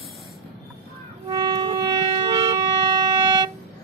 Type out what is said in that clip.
(no speech)